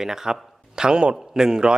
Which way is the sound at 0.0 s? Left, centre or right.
Centre.